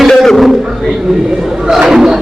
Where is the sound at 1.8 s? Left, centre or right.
Centre.